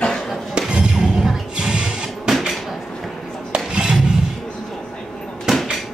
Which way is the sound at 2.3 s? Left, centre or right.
Centre.